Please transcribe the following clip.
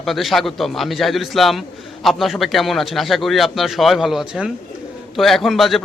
আপনাদের স্বাগতম। আমি জাহিদুল ইসলাম। আপনারা সবাই কেমন আছেন? আশা করি আপনারা সবাই ভালো আছেন। তো এখন বাজে।